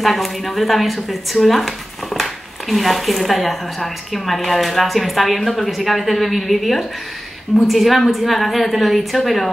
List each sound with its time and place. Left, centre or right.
0.0 s a woman's voice: centre
2.7 s a woman's voice: centre